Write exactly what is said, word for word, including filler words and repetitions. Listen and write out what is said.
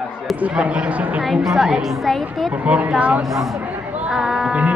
I'm so excited because uh,